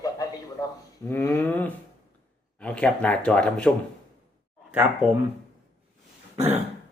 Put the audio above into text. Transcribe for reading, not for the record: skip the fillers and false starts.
อยากให้ไปอยู่นำ อืม เอาแคปหน้าจอท่านผู้ชม ครับผม